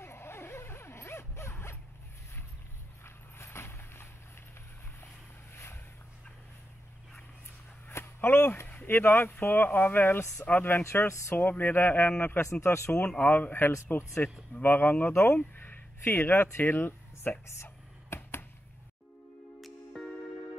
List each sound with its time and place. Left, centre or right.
0.0 s dog: left
3.3 s vehicle: left
5.5 s a sound: left
7.9 s a sound: left
8.6 s speech: left
10.8 s speech: left
11.3 s speech: left
12.4 s speech: left
13.2 s speech: left
18.1 s a sound: left
19.6 s music: centre